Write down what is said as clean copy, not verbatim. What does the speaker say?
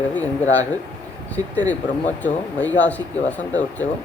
என்கிறார்கள். சித்திரை பிரம்மோற்சவம், வைகாசிக்கு வசந்த உற்சவம்,